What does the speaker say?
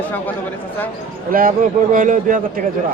কত করে চাচা? এলা পড়বে হলো 2000 টাকা জোড়া।